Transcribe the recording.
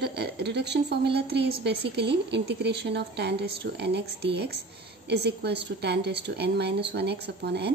Reduction formula 3 is basically integration of tan raised to nx dx is equals to tan raised to n minus 1x upon n.